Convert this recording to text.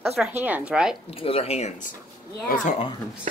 Those are hands, right? Those are hands. Yeah. Those are arms.